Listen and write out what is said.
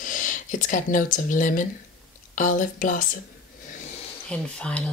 It's got notes of lemon, olive blossom, and finally.